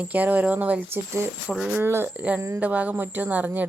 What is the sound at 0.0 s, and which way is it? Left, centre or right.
Speech, right.